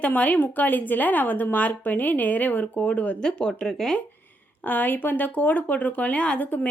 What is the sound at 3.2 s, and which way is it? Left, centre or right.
Speech, centre.